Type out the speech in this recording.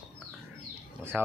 Sau.